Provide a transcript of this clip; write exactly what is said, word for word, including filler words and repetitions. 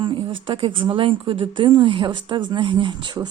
І ось так, як з маленькою дитиною, я ось так з нею нянчилася.